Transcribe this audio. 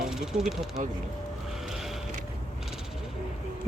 물고기 더 봐, 그러면.